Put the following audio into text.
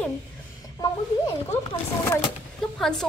Mong có vé này có lúc hên xui thôi, lúc hên xui.